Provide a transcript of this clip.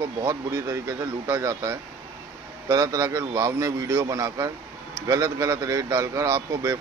बहुत बुरी तरीके से लूटा जाता है। तरह तरह के लुभावने वीडियो बनाकर गलत गलत रेट डालकर आपको।